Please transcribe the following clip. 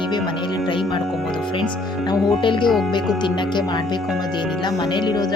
ನೀವೇ ಮನೆಯಲ್ಲಿ ಟ್ರೈ ಮಾಡ್ಕೊಬೋದು ಫ್ರೆಂಡ್ಸ್. ನಾವು ಹೋಟೆಲ್ಗೆ ಹೋಗಬೇಕು, ತಿನ್ನೋಕ್ಕೆ ಮಾಡಬೇಕು ಅನ್ನೋದೇನಿಲ್ಲ. ಮನೇಲಿರೋದ್ರ.